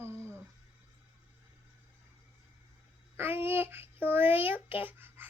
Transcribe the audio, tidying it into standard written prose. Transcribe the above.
아니, 이렇게.